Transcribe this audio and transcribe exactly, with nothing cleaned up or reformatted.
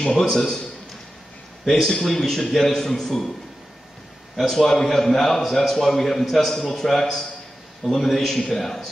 Mahutzas. Basically, we should get it from food. That's why we have mouths, that's why we have intestinal tracts, elimination canals.